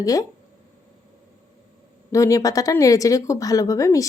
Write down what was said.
আগে ধনিয়া পাতাটা নেড়েচেড়ে খুব ভালোভাবে মিশিয়ে।